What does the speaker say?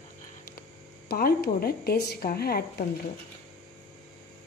பால் powder டேஸ்ட்டுக்காக add பண்ணுறோம்.